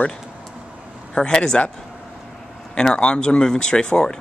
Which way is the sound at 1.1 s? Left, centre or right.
Centre.